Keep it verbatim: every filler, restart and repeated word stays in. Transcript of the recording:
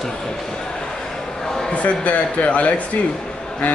He said that uh, I like Steve.